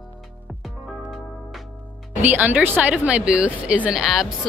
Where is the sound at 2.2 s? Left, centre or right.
Right.